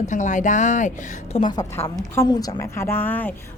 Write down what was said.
ทางไลน์ได้ โทรมาสอบถามข้อมูลจากแม่ค้าได้